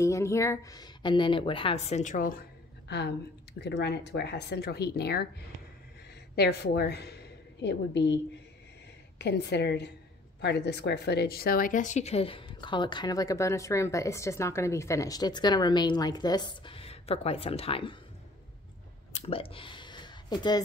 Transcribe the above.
In here, and then it would have central, we could run it to where it has central heat and air. Therefore, it would be considered part of the square footage. So I guess you could call it kind of like a bonus room, but it's just not going to be finished. It's going to remain like this for quite some time. But it does.